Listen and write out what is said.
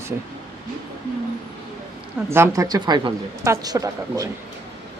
দাম থাকছে 500। 500 টাকা করে।